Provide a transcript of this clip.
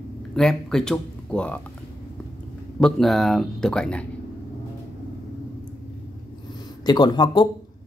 Ghép cây trúc của bức tiểu cảnh này. Thế còn hoa cúc.